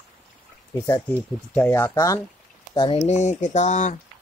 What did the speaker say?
Bisa dibudidayakan. Dan ini kita.